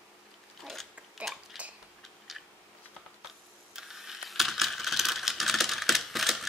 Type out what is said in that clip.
Like that.